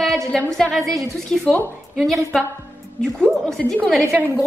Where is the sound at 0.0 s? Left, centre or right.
Centre.